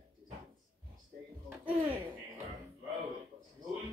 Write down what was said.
Distance. Stay at home.